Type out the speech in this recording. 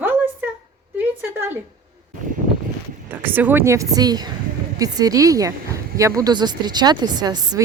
Дивіться далі. Так, сьогодні в цій піцерії я буду зустрічатися з